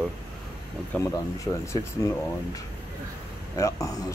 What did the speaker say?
Dann kann man dann schön sitzen und ja,